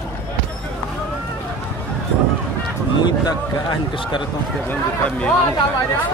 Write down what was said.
Muita carne que os caras estão pegando do caminhão, cara.